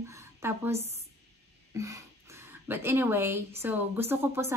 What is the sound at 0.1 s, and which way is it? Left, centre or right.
A woman's voice, centre.